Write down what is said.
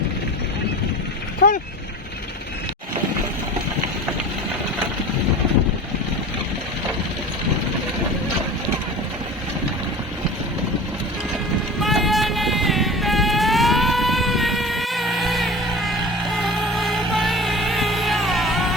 ખોલ.